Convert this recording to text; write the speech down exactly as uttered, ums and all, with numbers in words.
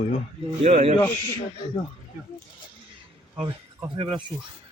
Yok yok. Yok. Yok. Abi kafaya biraz su.